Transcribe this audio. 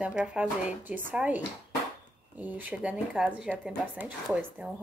Tenho pra fazer de sair. E chegando em casa já tem bastante coisa. Tem um